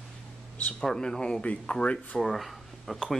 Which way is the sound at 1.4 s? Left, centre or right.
Left.